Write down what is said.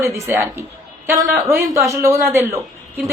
দিছে আর কি। কেননা রহিম তো আসলে ওনাদের লোক, কিন্তু।